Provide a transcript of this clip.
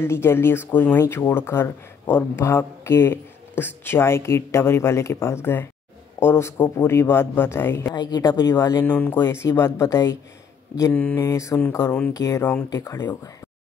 जल्दी जल्दी उसको वहीं छोड़कर और भाग के उस चाय की टपरी वाले के पास गए और उसको पूरी बात बताई। चाय की टपरी वाले ने उनको ऐसी बात बताई जिन्हें सुनकर उनके रोंगटे खड़े हो गए।